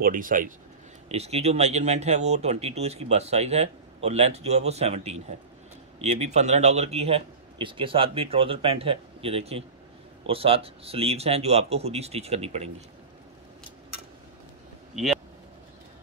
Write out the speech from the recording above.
Body size. इसकी जो measurement है वो 22 इसकी बस्ट साइज़ है और लेंथ जो है वो 17 है। ये भी $15 की है। इसके साथ भी ट्राउज़र पैंट है, ये देखें, और साथ स्लीव्स हैं जो आपको खुद ही स्टिच करनी पड़ेंगी। ये।